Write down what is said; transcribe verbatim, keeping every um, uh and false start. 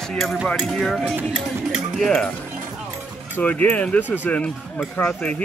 See everybody here? Yeah. So again, this is in McCarthy.